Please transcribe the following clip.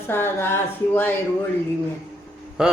साधा अशी वायर ओढली मी.